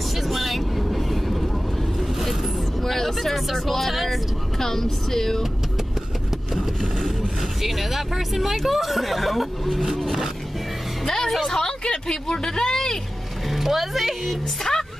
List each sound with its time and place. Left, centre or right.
0.1 s vehicle: centre
2.8 s speech: centre
4.6 s speech: centre
6.8 s speech: centre
7.6 s speech: centre
11.1 s music: centre
11.3 s a woman's voice: centre
11.8 s speech: left
13.5 s speech: centre
14.6 s a woman's voice: centre